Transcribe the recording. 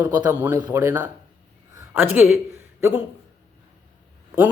কথা মনে পড়ে না? আজকে দেখুন।